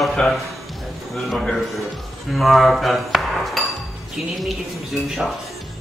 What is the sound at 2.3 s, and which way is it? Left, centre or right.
A man's voice, centre.